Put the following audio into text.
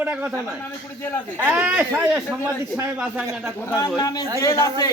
কথা নাই। নামে করে জেল আছে। এই সাহেব, সাংবাদিক সাহেব আছে, আমি একটা কথা কই। তোমার নামে জেল আছে।